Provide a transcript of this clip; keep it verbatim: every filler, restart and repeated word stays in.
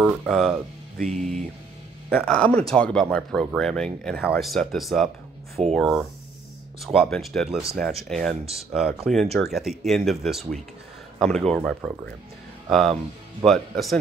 Uh, the I'm gonna talk about my programming and how I set this up for squat, bench, deadlift, snatch, and uh, clean and jerk at the end of this week. I'm gonna go over my program. Um, but essentially,